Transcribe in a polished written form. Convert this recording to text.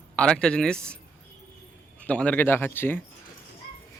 আর একটা জিনিস তোমাদেরকে দেখাচ্ছি।